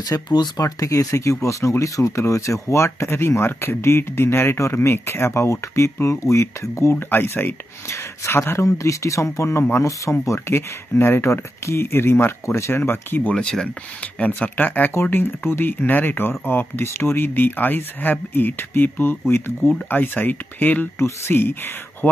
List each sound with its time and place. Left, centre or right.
0.0 s speech: left
7.1 s speech: left
8.6 s speech: left
11.0 s speech: left
11.6 s speech: left
13.3 s speech: centre
15.0 s speech: left
19.9 s speech: left